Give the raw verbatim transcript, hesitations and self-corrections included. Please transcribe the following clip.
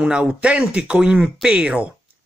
Un autentico impero.